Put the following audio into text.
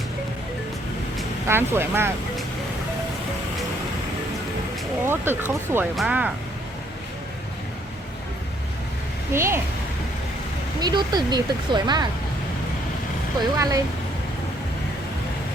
ร้านสวยมาก โอ้ ตึกเขาสวยมาก นี่ มีดูตึกดิ ตึกสวยมาก สวยทุกอันเลย